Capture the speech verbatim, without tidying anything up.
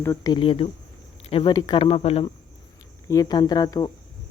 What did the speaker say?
తెలియదు. ఎవరి కర్మఫలం ఏ తంత్రాతో.